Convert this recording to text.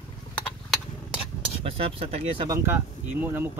Pasap sa tagya sa bangka, himo na mo.